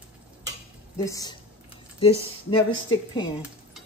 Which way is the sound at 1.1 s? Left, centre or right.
Centre.